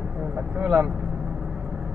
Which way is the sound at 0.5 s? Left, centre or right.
Centre.